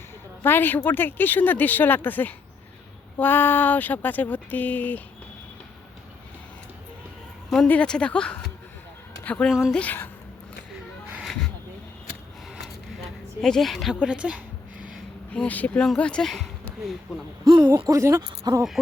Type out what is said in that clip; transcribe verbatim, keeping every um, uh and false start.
বাইরে উপর থেকে কি সুন্দর দৃশ্য লাগতেছে। ওয়াও, সব গাছে ভর্তি। মন্দির আছে দেখো, ঠাকুরের মন্দির। এই যে ঠাকুর আছে, এখানে শিবলিঙ্গ আছে। মুখ করে যেন আর।